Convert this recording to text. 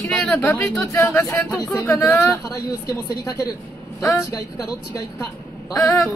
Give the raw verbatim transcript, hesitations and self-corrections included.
綺麗なバビットちゃんが先頭来るかな。原祐介も競りかける。どっちが行くかどっちが行くか。あ。